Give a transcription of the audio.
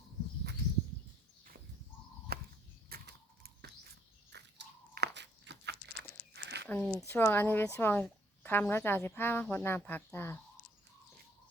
ช่วงอันนี้เป็นช่วงค่ำแล้วจ้าสิพามาหดน้ำผักจ้า